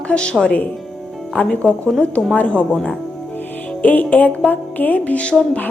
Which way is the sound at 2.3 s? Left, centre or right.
Left.